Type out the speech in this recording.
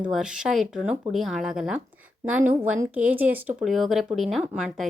ವರ್ಷ ಇಟ್ಟರು ಪುಡಿ ಹಾಳಾಗಲ್ಲ. ನಾನು 1 kgಯಷ್ಟು ಪುಳಿಯೋಗರೆ ಪುಡಿನ ಮಾಡ್ತಾಯಿದ್ದೀನಿ.